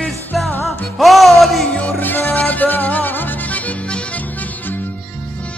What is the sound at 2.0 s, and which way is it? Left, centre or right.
Music, left.